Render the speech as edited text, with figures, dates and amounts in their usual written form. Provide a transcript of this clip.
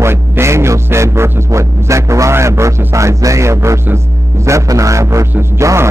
What Daniel said versus what Zechariah versus Isaiah versus Zephaniah versus John.